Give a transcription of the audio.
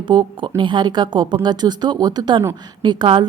నిహారిక కోపంగా చూస్తూ, ఒత్తుతాను నీ కాళ్ళు.